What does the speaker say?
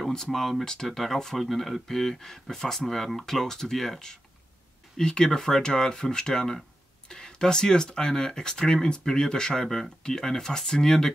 Uns mal mit der darauffolgenden LP befassen werden, Close to the Edge. Ich gebe Fragile 5 Sterne. Das hier ist eine extrem inspirierte Scheibe, die eine faszinierende